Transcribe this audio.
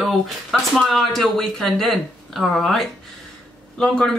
That's my ideal weekend in, all right. Long gone.